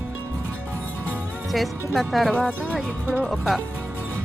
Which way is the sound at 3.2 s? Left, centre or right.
Centre.